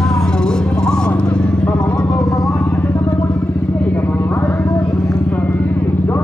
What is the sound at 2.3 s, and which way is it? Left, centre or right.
Vehicle, left.